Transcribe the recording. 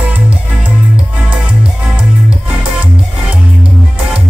(no speech)